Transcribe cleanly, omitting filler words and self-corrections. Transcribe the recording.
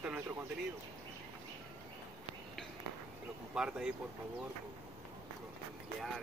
Nuestro contenido, que lo comparta ahí por favor con los familiares.